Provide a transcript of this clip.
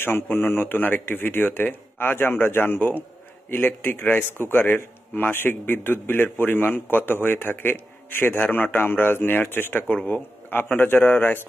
সম্পূর্ণ নতুন আরেকটি ভিডিওতে। আজ আমরা জানব ইলেকট্রিক রাইস কুকারের মাসিক বিদ্যুৎ বিলের পরিমাণ কত হয়ে থাকে, সে ধারণাটা আমরা আজ নেয়ার চেষ্টা করব। আপনারা যারা রাইস